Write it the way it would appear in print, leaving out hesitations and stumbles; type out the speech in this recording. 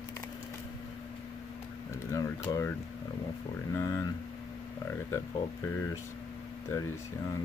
There's a numbered card out of 149. I got that Paul Pierce, Thaddeus Young.